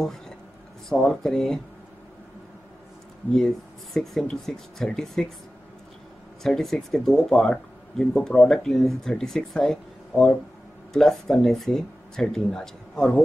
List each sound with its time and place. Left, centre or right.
0.8 s speech: centre
3.3 s speech: centre
6.4 s speech: centre